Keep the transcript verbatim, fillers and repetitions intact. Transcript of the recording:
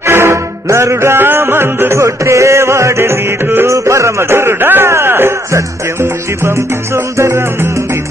నరుడా మందు కొట్టేవాడే నీకు పరమ గురుడా. సత్యం శివం సుందరం.